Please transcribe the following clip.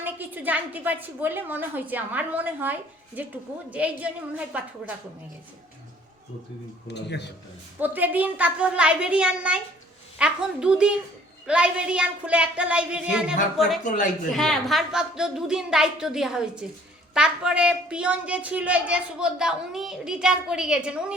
অনেক কিছু জানতে পারছি বলে মনে হয়েছে। আমার মনে হয় যেটুকু, যে এই জন্যই মনে হয় পাঠকরা কমে গেছে। প্রতিদিন, তারপর লাইব্রেরিয়ান নাই, এখন দুদিন লাইব্রেরিয়ান খুলে একটা লাইব্রেরিয়ানের উপরে, হ্যাঁ, ভারপ্রাপ্ত দুদিন দায়িত্ব দেওয়া হয়েছে। তারপরে পিয়ন যে ছিল, এই যে সুভদ্রা, উনি রিটায়ার করে গেছেন, উনি।